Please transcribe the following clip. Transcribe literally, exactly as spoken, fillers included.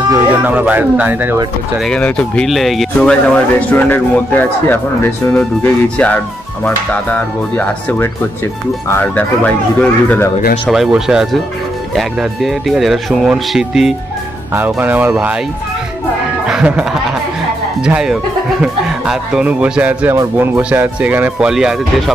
ওই জন্য আমরা বাইরে দাঁড়িয়ে দাঁড়িয়ে ওয়েট করছি। আর এখানে হচ্ছে ভিড় লেগে গিয়েছে। তো গাইস, আমরা রেস্টুরেন্টের মধ্যে আছি এখন, রেস্টুরেন্টে ঢুকে গেছি। আর আমার দাদা আর বৌদি আসছে, ওয়েট করছে একটু। আর দেখো ভাই, ভিতরের ভিউটা দেখো, এখানে সবাই বসে আছে এক ধার দিয়ে, ঠিক আছে। এটা সুমন, স্মৃতি, আর ওখানে আমার ভাই, যাই হোক, আর তনু বসে আছে, আমার বোন বসে আছে, এখানে পলি আছে, যে সব।